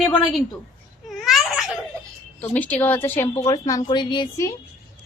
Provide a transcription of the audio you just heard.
নেবো না কিন্তু। তো মিষ্টিকে হচ্ছে শ্যাম্পু করে স্নান করে দিয়েছি।